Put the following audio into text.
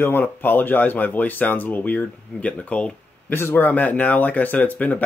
I want to apologize, my voice sounds a little weird. I'm getting a cold. This is where I'm at now. Like I said, it's been about